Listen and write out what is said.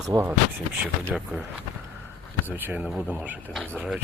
Злагоди, всім щиро дякую. Звичайно, будемо жити, незважаючи.